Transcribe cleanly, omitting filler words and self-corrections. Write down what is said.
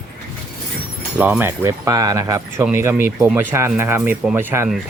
ล้อแม็กเวปป้านะครับ ช่วงนี้ก็มีโปรโมชั่นนะครับ มีโปรโมชั่นแ